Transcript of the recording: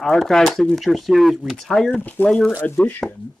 Archive Signature Series Retired Player Edition.